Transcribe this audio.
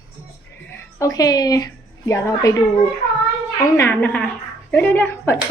โอเค เดี๋ยวเราไปดู ห้องน้ำนะคะ เดี๋ยวเดี๋ยวเดี๋ยวเปิด